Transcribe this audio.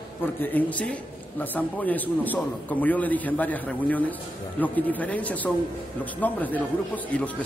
Porque en sí la zampoña es uno solo. Como yo le dije en varias reuniones, lo que diferencia son los nombres de los grupos y los